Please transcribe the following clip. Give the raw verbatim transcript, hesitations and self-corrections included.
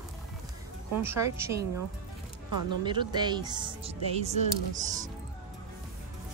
Com shortinho. Ó, número dez, de dez anos.